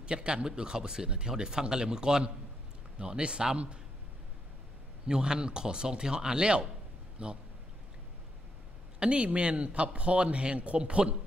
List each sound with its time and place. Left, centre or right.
0.0 s a man's voice: right
5.0 s a man's voice: right
9.0 s a man's voice: right